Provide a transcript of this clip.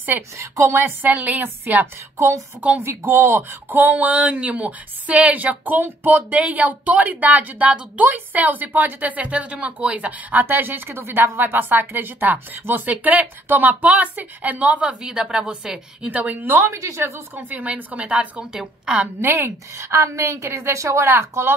Com excelência, com vigor, com ânimo, seja com poder e autoridade dado dos céus. E pode ter certeza de uma coisa, até gente que duvidava vai passar a acreditar. Você crê? Toma posse, é nova vida para você. Então, em nome de Jesus, confirma aí nos comentários com o teu amém. Amém, queridos, deixa eu orar. Coloca